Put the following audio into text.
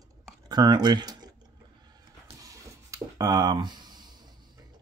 currently.